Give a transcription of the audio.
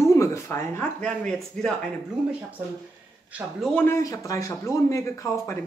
Blume gefallen hat, werden wir jetzt wieder eine Blume. Ich habe so eine Schablone, ich habe 3 Schablonen mir gekauft bei dem